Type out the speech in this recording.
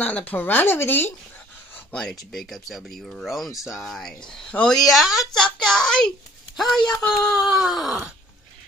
Not a piranha. Why don't you pick up somebody your own size? Oh yeah, tough guy! Oh yeah!